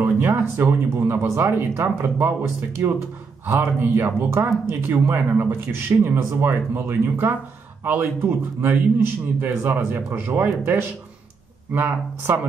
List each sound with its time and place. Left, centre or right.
0.0 s speech: right